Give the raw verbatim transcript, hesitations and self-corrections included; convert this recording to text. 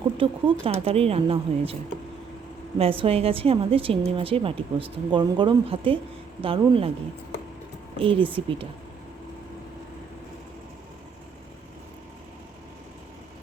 তো খুব তাড়াতাড়ি রান্না হয়ে যায়। ব্যাস, হয়ে গেছে আমাদের চিংড়ি মাছের বাটি পোস্ত। গরম গরম ভাতে দারুণ লাগে এই রেসিপিটা।